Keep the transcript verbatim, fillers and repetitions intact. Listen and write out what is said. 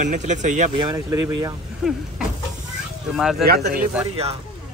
अन्य चले सही है भैया, मैंने चले गई भैया। तुम्हारा तो तकलीफ हो रही है।